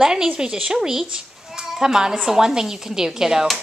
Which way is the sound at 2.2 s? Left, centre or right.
Centre.